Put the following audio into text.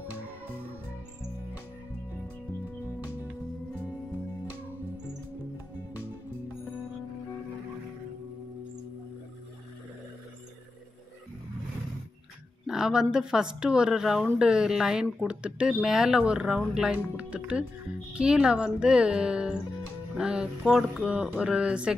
நான் வந்து ஃபஸ்ட்டு ஒரு ரவுண்டு லைன் கொடுத்துட்டு, மேலே ஒரு ரவுண்ட் லைன் கொடுத்துட்டு, கீழே வந்து கோடுக்கு ஒரு.